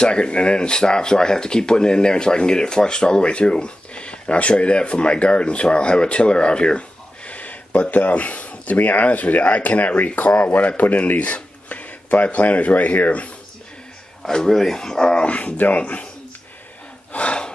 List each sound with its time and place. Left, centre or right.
0.0 s speech: left
14.3 s speech: centre
15.2 s speech: left
17.1 s gasp: left